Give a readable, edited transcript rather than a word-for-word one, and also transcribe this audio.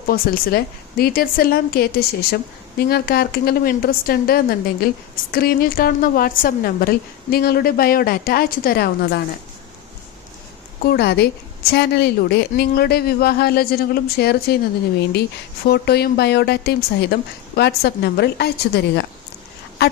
പ്രപ്പോസൽസിലെ details എല്ലാം കേട്ട ശേഷം നിങ്ങൾക്ക് ആർക്കെങ്കിലും ഇൻട്രസ്റ്റ് ഉണ്ട് എന്നുണ്ടെങ്കിൽ സ്ക്രീനിൽ കാണുന്ന വാട്സാപ്പ് നമ്പറിൽ നിങ്ങളുടെ ബയോഡാറ്റ അയച്ചു തരാവുന്നതാണ്. കൂടാതെ ചാനലിലൂടെ നിങ്ങളുടെ വിവാഹാലോചനകളും ഷെയർ ചെയ്യുന്നതിനു വേണ്ടി ഫോട്ടോയും ബയോഡാറ്റയും സഹിതം വാട്സാപ്പ് നമ്പറിൽ അയച്ചു തരിക.